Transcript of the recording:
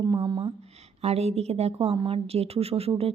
মামা। আর এইদিকে দেখো আমার জেঠু শ্বশুরের।